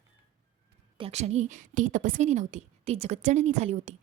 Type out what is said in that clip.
त्या क्षणी ती तपस्विनी नव्हती, ती जगज्जननी झाली होती.